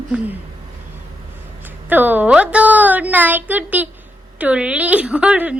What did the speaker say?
தோ தோ நாய்க்குட்டி துள்ளி ஓடு.